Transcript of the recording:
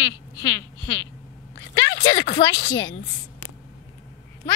Back to the questions.